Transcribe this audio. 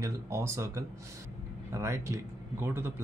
Or circle, right click, go to the